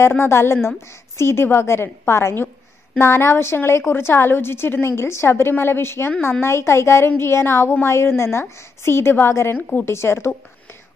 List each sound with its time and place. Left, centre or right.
0.3 s a woman's voice: left